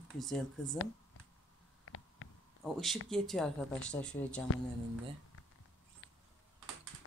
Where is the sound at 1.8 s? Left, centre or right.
Left.